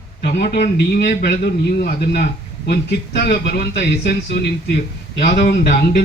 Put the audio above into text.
Tomato ನೀವೇ ಬೆಳೆದು ನೀವು ಅದನ್ನು ಒಂದು ಕಿತ್ತಾಗ ಬರುವಂಥ ಎಸೆನ್ಸು ನಿಮ್ಗೆ ಯಾವುದೋ ಒಂದು ಅಂಗಡಿ.